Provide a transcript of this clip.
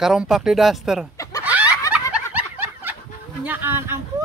Karompak di daster. Nyaan ampun.